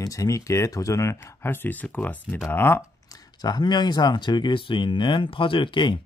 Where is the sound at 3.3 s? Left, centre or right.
Left.